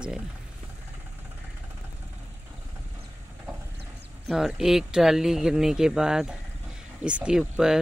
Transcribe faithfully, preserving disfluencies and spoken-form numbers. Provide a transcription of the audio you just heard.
जाए। और एक ट्राली गिरने के बाद इसके ऊपर।